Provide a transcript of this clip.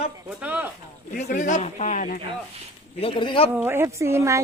มาป้านะคะ เดี๋ยวกันครับ โอ้ FC มา